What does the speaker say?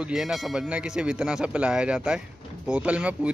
ये ना समझना कि सिर्फ इतना सा पिलाया जाता है, बोतल में पूरी।